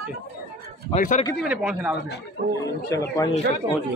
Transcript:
और सर कितनी बजे पहुंचना आप? इंशाअल्लाह 5 बजे तक पहुंच।